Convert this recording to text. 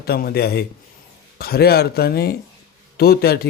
हातामध्ये आहे. खऱ्या अर्थाने तो त्या ठिकाणी.